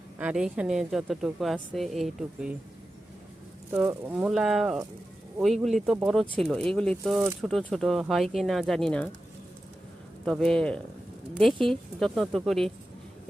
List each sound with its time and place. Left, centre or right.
0.2 s a woman's voice: centre
3.7 s a woman's voice: centre
10.2 s a woman's voice: centre